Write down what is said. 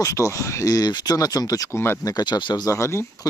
Просто і на цьому точку мед не качався взагалі.